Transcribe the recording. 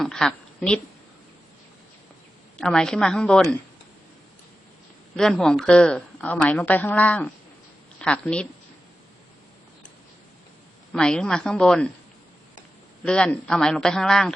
ถักนิด เอาไหมขึ้นมาข้างบน เลื่อนห่วงเพอเอาไหมลงไปข้างล่าง ถักนิด ไหมขึ้นมาข้างบน เลื่อนเอาไหมลงไปข้างล่าง